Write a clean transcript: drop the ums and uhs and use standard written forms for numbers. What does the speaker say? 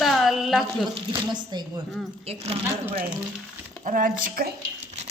लागतो. बघ किती मस्त आहे गुळ, एक नंबर गुळ आहे. राज काय.